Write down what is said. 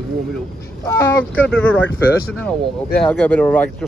Warm it up. I'll get a bit of a rag first and then I'll warm it up. Yeah, I'll get a bit of a rag just.